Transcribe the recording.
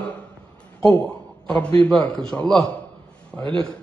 قوة، ربي يبارك ان شاء الله. هاي لك.